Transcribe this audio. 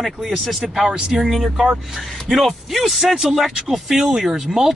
Assisted power steering in your car. You know, if you sense electrical failures,